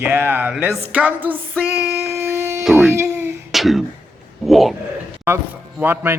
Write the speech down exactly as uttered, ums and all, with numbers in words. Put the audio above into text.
Yeah, let's come to see. Three, two, one. What my